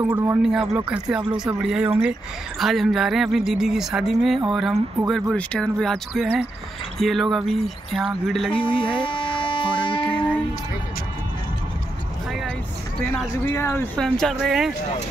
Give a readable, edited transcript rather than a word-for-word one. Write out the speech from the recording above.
Good morning, आप लोग कैसे? आप लोग सब बढ़िया ही होंगे। आज हम जा रहे हैं अपनी दीदी की शादी में और हम उगरपुर स्टेशन पे आ चुके हैं। ये लोग अभी यहाँ भीड़ लगी हुई है और अभी ट्रेन आई। Hi guys, train आ चुकी है और इस पर हम चढ़ रहे हैं।